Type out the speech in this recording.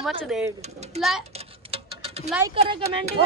Much देख। Like करें, comment.